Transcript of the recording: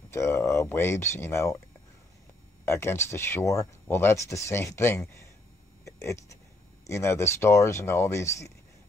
The waves, you know, against the shore. Well, that's the same thing. It, you know, the stars and all these.